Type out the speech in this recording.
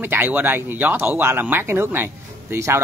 Nó chạy qua đây thì gió thổi qua làm mát cái nước này. Thì sau